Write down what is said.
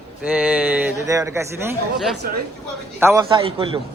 Eh, kita tengok dekat sini. Tawaf sa'i kullu.